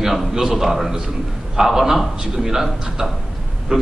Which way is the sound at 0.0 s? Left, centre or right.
Centre.